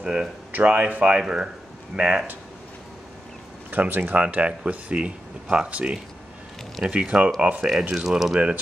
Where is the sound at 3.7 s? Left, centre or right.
Right.